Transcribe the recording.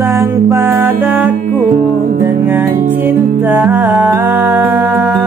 Padaku dengan cinta.